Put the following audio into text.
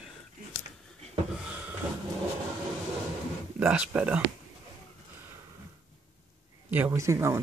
That's better. Yeah, we think that one.